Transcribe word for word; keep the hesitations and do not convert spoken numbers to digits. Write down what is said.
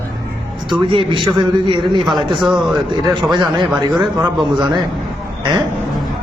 তুমি যে বিশ্ব প্রেমিক এর নিয়ে পালাইতেছ, এটা সবাই জানে? বাড়ি করে তোমার আব্বা আম্মু জানে? হ্যাঁ।